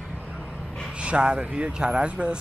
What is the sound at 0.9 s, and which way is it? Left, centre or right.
Speech, right.